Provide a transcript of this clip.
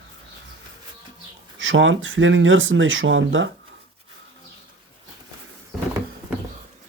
Şu an filenin yarısındayız şu anda.